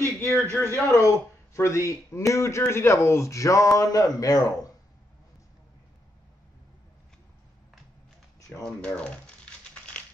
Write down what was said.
Gear jersey auto for the New Jersey Devils, Jon Merrill. Jon Merrill.